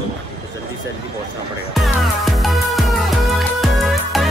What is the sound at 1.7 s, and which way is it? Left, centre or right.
Music, centre.